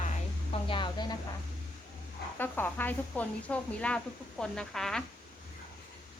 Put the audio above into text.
ายกองยาวด้วยนะคะ ก็ขอให้ทุกคนมีโชคมีลาภทุกๆคนนะคะ